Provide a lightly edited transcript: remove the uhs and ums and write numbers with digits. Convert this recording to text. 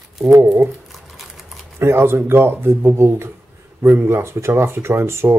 Or it hasn't got the bubbled rim glass, which I'll have to try and sort.